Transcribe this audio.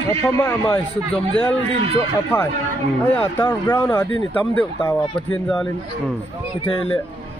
A pha mahmah, sut zom zel din chu a phai. Aia turf ground a din i tam deuh ta ua Pathian zalin. I thei leh.